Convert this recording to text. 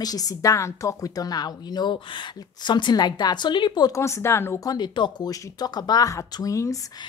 She sit down and talk with her now, you know, something like that. So Liliput come sit down, oh, come dey talk, oh, she talk about her twins.